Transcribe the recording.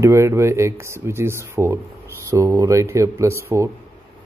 Divided by x, which is 4. So right here plus 4.